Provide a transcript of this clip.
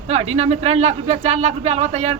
તો અઢીના અમે 3 લાખ રૂપિયા, 4 લાખ રૂપિયા આલવા તૈયાર.